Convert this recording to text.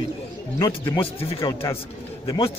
Not the most difficult task. The most